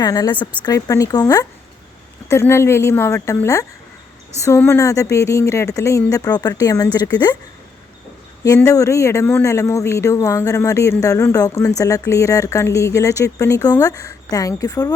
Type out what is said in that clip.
சேனலை சப்ஸ்கிரைப் பண்ணிக்கோங்க. திருநெல்வேலி மாவட்டமில் சோமநாதபேரிங்கிற இடத்துல இந்த ப்ராப்பர்ட்டி அமைஞ்சிருக்குது. எந்த ஒரு இடமோ நிலமோ வீடோ வாங்குற மாதிரி இருந்தாலும் டாக்குமெண்ட்ஸ் எல்லாம் கிளியராக இருக்கான்னு லீகலாக செக் பண்ணிக்கோங்க. Thank you for.